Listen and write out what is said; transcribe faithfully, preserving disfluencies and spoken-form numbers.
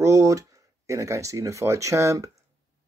Broad in against the unified champ.